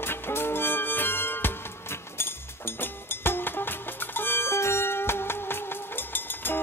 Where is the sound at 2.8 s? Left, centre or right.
Left.